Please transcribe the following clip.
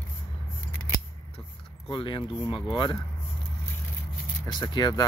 Tô colhendo uma agora. Essa aqui é da